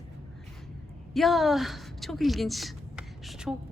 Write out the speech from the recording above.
Ya çok ilginç. Çok.